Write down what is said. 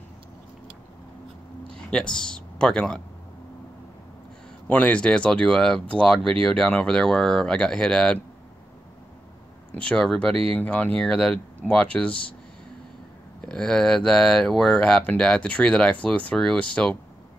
Yes, parking lot. One of these days I'll do a vlog video down over there where I got hit at and show everybody on here that watches that where it happened at. The tree that I flew through is still